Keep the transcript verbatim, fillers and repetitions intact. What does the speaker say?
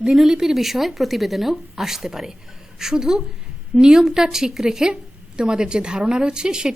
দিনলিপির বিষয় প্রতিবেদনেও আসতে পারে। শুধু নিয়মটা ঠিক রেখে তোমাদের যে ধারণা রয়েছে।